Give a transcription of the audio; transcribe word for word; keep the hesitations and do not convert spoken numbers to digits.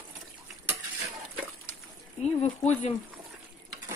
И выходим.